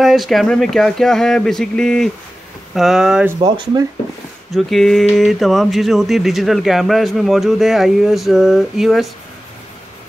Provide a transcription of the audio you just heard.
इस कैमरे में क्या क्या है बेसिकली इस बॉक्स में, जो कि तमाम चीज़ें होती है। डिजिटल कैमरा इसमें मौजूद है, iOS EOS।